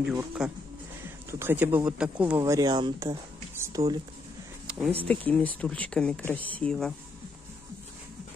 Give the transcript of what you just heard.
Дюрка. Тут хотя бы вот такого варианта столик. И с такими стульчиками красиво.